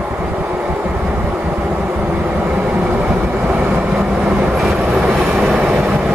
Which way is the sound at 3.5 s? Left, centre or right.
Right.